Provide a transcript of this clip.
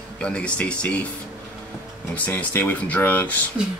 Y'all niggas stay safe. You know what I'm saying? Stay away from drugs.